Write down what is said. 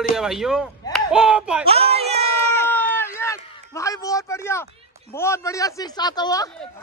बढ़िया भाइयों। ओ भाई। भाई बहुत बढ़िया, बहुत बढ़िया सिक्स आता हुआ।